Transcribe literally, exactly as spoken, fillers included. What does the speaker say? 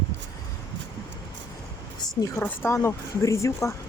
Сніг розтанув, грязюка.